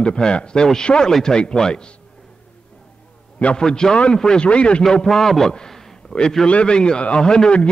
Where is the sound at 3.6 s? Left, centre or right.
Centre.